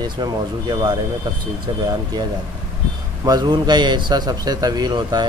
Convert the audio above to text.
जिसमें मौज़ू के बारे में तफसील से बयान किया जाता है। मज़मून का यह हिस्सा सबसे तवील होता है।